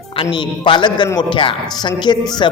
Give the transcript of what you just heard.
आणि पालकगण मोठ्या संख्येत.